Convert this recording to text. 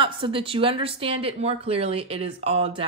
So that you understand it more clearly, it is all down.